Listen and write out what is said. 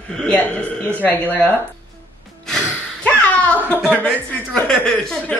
Yeah, just regular up. Cal! It makes me twitch.